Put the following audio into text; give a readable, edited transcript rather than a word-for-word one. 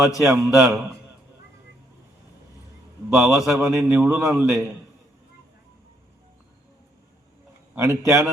चे आमदार बाबासाहेबांनी निवडून आणले आणि त्यानंतर.